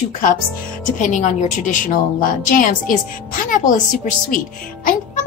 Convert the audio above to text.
2 cups, depending on your traditional jams, is pineapple is super sweet. I'm